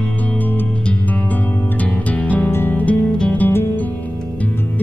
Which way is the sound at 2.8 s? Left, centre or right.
Left.